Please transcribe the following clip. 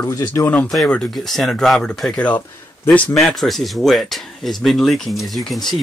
We're just doing them a favor to send a driver to pick it up. This mattress is wet. It's been leaking, as you can see.